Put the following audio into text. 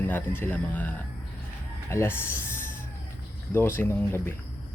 Natin sila mga alas 12 ng gabi.